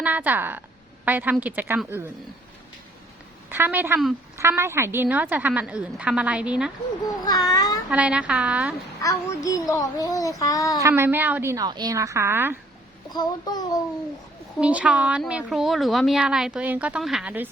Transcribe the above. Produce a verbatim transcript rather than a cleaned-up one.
น่าจะไปทำกิจกรรมอื่น ถ้าไม่ทำถ้าไม่หายดินก็จะทำอันอื่นทำอะไรดีนะ คุณครูคะ อะไรนะคะ เอาดินออกเลยค่ะ ทำไมไม่เอาดินออกเองล่ะคะ เขาต้องเอา มีช้อนมีครูหรือว่ามีอะไรตัวเองก็ต้องหาดู